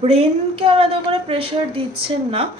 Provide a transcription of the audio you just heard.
ব্রেনকে আলাদা করে প্রেশার দিচ্ছেন না।